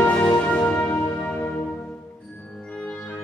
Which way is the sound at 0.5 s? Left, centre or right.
Centre.